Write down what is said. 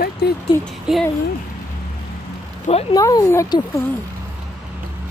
But not electrified.